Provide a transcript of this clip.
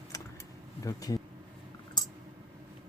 이렇게.